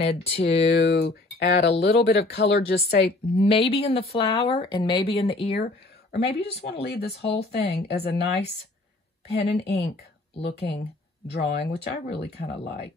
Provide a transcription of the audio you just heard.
To add a little bit of color, just say maybe in the flower and maybe in the ear, or maybe you just want to leave this whole thing as a nice pen and ink looking drawing, which I really kind of like.